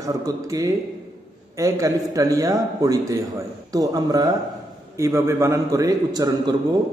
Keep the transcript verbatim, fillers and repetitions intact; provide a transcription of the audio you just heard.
হরকতকে এক আলিফ টানিয়া পড়িতে হয়। তো আমরা এইভাবে বানান করে উচ্চারণ করব।